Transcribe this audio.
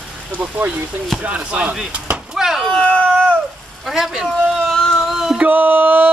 So before you were singing some kind of song. Whoa! What happened? Go!